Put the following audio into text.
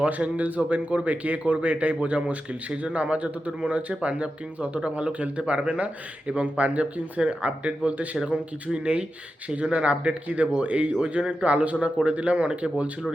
Josh Inglis open করবে, কে করবে এটাই বোঝা মুশকিল। সেই জন্য আমার যতদূর মনে হচ্ছে পাঞ্জাব কিংস অতটা ভালো খেলতে পারবে না। এবং পাঞ্জাব কিংসের আপডেট বলতে সেরকম কিছুই নেই, সেই জন্য আর আপডেট কী দেবো, ওই জন্য একটু আলোচনা করে দিলাম। অনেকে বলছিল।